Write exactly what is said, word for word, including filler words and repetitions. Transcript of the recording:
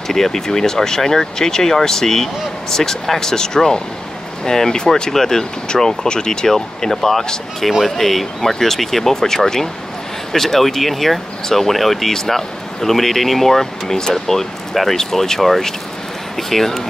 Today I'll be viewing this Arshiner J J R C six axis drone. And before I take a look at the drone closer detail, in the box it came with a micro U S B cable for charging. There's an L E D in here, so when the L E D is not illuminated anymore, it means that the battery is fully charged. It came